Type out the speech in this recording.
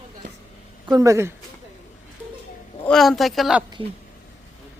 কোন ব্যাগে? ওখান থেকে লাভ কি?